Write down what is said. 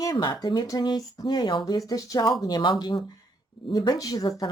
Nie ma, te miecze nie istnieją. Wy jesteście ogniem. Ogień nie będzie się zastanawiał.